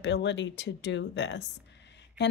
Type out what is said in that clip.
Ability to do this. And